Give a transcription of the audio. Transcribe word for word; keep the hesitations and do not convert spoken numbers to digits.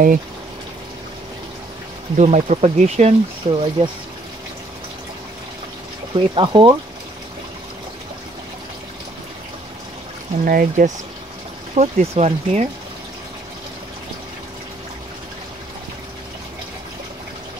I do my propagation. So I just create a hole and I just put this one here.